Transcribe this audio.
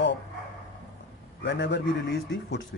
Whenever we release the foot switch.